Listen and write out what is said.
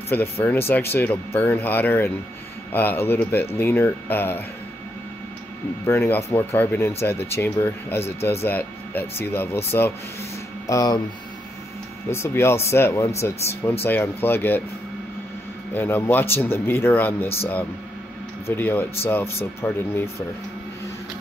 For the furnace, actually, it'll burn hotter and a little bit leaner, burning off more carbon inside the chamber as it does that at sea level. So this will be all set once I unplug it. And I'm watching the meter on this video itself, so pardon me for